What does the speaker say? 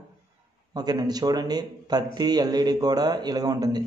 ఓకేనండి, చూడండి ప్రతి ఎల్ఈడి కూడా ఇలాగ ఉంటుంది.